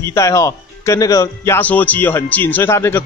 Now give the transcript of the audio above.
皮带哈，跟那个压缩机又很近，所以它那个。